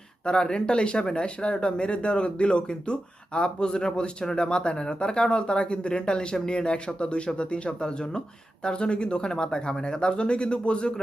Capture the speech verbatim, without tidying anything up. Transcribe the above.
তারা রেন্টাল হিসাবে নেয়, সেটা ওটা মেরে দেওয়ার দিলেও কিন্তু প্রযোজনা প্রতিষ্ঠান ওটা মাথায় নেয় না। তার কারণ হল তারা কিন্তু রেন্টাল হিসাবে নিয়ে নেয় এক সপ্তাহ, দুই সপ্তাহ, তিন সপ্তাহের জন্য, তার জন্য কিন্তু ওখানে মাথা ঘামে না। তার জন্যই কিন্তু প্রযোজকরা।